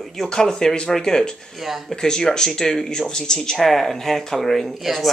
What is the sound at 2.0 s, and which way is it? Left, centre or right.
Speech, centre.